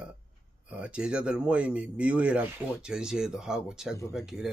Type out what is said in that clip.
제자들 모임이 미유해갖고 전시회도 하고 책도 뵙기 그래.